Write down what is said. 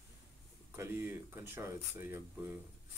Калі канчаецца як бы.